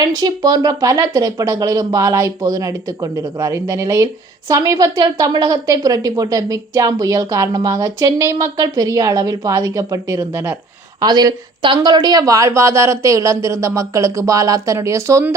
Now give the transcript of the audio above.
Friendship போன்ற பல திரைப்படங்களிலும் பாலா இப்போது நடித்துக் கொண்டிருக்கிறார். இந்த நிலையில் சமீபத்தில் தமிழகத்தை புரட்டி போட்ட மிக்ஜாம் புயல் காரணமாக சென்னை மக்கள் பெரிய அளவில் பாதிக்கப்பட்டிருந்தனர். அதில் தங்களுடைய வாழ்வாதாரத்தை இழந்திருந்த மக்களுக்கு பாலா தன்னுடைய சொந்த